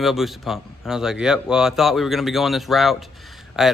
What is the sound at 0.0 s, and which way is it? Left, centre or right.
Speech, centre.